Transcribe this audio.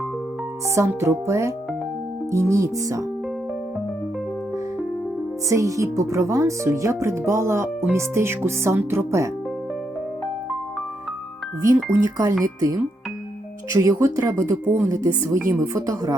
Сан-Тропе і Ніцца. Цей гід по Провансу я придбала у містечку Сан-Тропе. Він унікальний тим, що його треба доповнити своїми фотографіями.